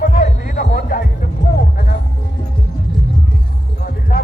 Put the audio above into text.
มาด้วยสีตะขนใหญ่ทั้งคู่นะครับ สวัสดีครับ